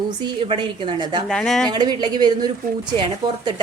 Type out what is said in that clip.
Lucy ഇവിടെ ഇരിക്കുന്നുണ്ട്. ഞങ്ങളുടെ വീട്ടിലേക്ക് വരുന്ന ഒരു പൂച്ചയാണ്, പുറത്തിട്ട്.